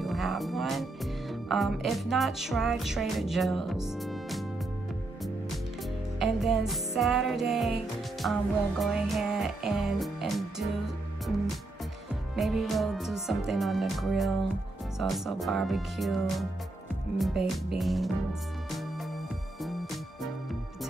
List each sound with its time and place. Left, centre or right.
0.0 s speech: centre
6.1 s music: centre
12.4 s music: centre